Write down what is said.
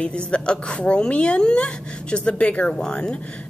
This is the acromion, which is the bigger one.